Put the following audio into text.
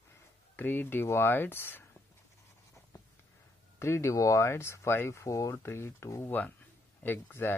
3 divides 5, 4, 3, 2, 1 exact.